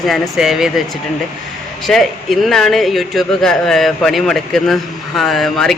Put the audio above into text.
ഞാൻ സേവ് ചെയ്ത് വെച്ചിട്ടുണ്ട്. പക്ഷേ ഇന്നാണ് യൂട്യൂബ് പണി മുടക്കുന്ന മാറി.